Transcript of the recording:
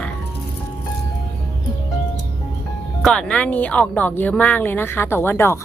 ก่อนหน้านี้ออกดอกเยอะมากเลยนะคะ แต่ว่าดอก